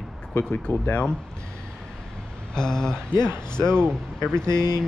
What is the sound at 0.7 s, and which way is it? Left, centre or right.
Speech, left.